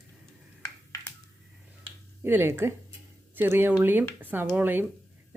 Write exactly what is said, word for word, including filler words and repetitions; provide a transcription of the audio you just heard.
ഇതിലേക്ക് ചെറിയ ഉള്ളിയും സവോളയും.